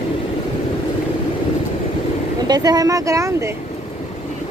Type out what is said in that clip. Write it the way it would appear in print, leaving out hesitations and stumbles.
En veces es más grande.